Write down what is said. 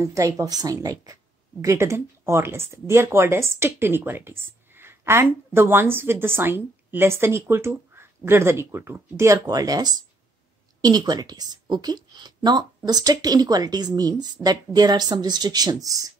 Type of sign like greater than or less than. They are called as strict inequalities. And the ones with the sign less than equal to, greater than equal to, they are called as inequalities. Okay. Now the strict inequalities means that there are some restrictions.